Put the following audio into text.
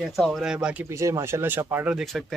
ऐसा हो रहा है। बाकी पीछे माशाल्लाह शपाटर देख सकते हैं।